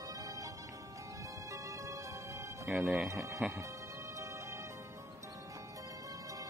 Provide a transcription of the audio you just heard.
Ini.